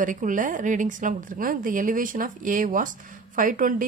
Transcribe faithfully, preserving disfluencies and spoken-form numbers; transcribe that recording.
வரைக்கும் உள்ள ரீடிங்ஸ்லாம் கொடுத்துருக்காங்க. The elevation of A was five twenty.